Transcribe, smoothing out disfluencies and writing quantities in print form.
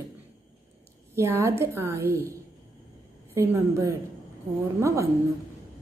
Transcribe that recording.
യാദ് ആയി, റിമെമ്പേർഡ്, ഓർമ്മ വന്നു.